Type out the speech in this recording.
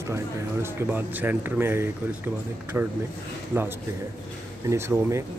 Type है और इसके बाद सेंटर में है एक और इसके बाद एक थर्ड में लास्ट पे है, यानी इस रो में।